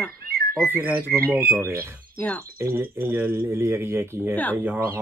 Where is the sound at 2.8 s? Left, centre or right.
Right.